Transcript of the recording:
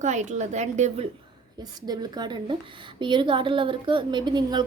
ആയിട്ടുള്ളത്. And devil, yes, devil card ഉണ്ട്. അപ്പോൾ ഈ ഒരു കാർഡുള്ളവർക്ക് മേ ബി.